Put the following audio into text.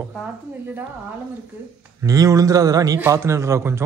பார்த்து நில்லுடா, ஆழம் இருக்கு. நீ விழுந்துடாதடா, நீ பார்த்து நில்லுடா கொஞ்சம்.